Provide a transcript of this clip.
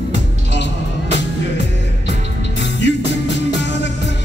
Oh, yeah. You took the